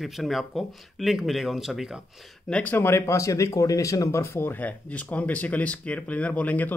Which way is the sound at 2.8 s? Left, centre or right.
Left.